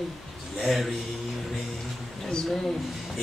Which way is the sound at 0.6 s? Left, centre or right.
Centre.